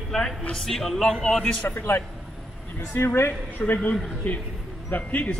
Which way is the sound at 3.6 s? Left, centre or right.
Left.